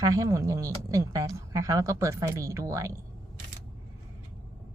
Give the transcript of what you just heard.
ให้หมุนอย่างนี้หนึ่งแป๊กนะคะ แล้วก็เปิดไฟหรี่ด้วย